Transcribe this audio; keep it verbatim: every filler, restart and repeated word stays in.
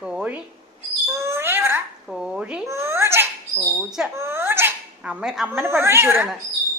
കോഴി, കോഴി, പൂച്ച. അമ്മ അമ്മനെ പഠിപ്പിച്ചു തരാണ്.